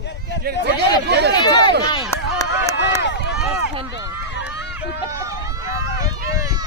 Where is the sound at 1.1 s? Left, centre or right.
Right.